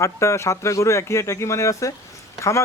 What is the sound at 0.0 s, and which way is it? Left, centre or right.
A man's voice, left.